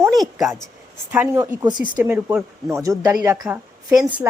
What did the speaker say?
অনেক কাজ, স্থানীয় ইকোসিস্টেমের উপর নজরদারি রাখা, ফেন্স।